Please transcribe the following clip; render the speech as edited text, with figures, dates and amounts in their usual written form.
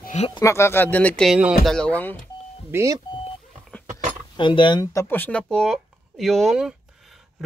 Makakadinig kayo ng dalawang beep. And then, tapos na po yung